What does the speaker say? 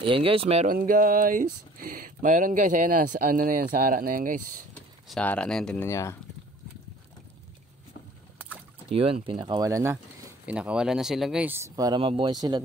Ayan guys, meron guys. Meron guys, ayan na, ano na yan, sara na yan guys. Sara na yan, tingnan niyo ah. Yun, pinakawala na. Pinakawala na sila guys, para mabuhay sila.